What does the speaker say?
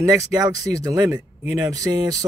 Next galaxy is the limit, you know what I'm saying? So